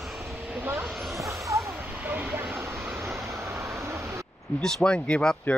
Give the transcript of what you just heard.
You just won't give up,